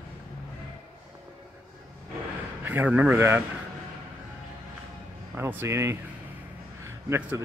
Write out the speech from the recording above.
I gotta remember that. I don't see any next to the